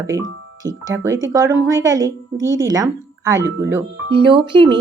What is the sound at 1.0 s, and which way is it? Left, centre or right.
A woman's voice, centre.